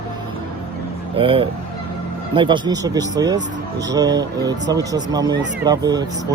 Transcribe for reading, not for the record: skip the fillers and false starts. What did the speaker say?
Najważniejsze, wiesz co jest, że cały czas mamy sprawy w swoim.